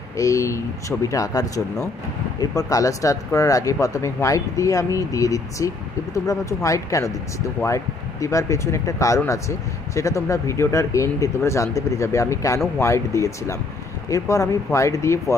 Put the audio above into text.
এই ছবিটা আঁকার জন্য। এরপর কালার স্টার্ট করার আগে প্রথমে হোয়াইট দিয়ে আমি দিয়ে দিচ্ছি। এরপর তোমরা ভাবছো হোয়াইট কেন দিচ্ছি, তো হোয়াইট দেবার পেছনে একটা কারণ আছে, সেটা তোমরা ভিডিওটার এন্ডে তোমরা জানতে পেরে যাবে আমি কেন হোয়াইট দিয়েছিলাম। এরপর আমি হোয়াইট দিয়ে